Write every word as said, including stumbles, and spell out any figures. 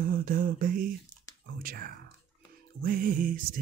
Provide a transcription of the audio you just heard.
The bay. Oh, child. Wasted.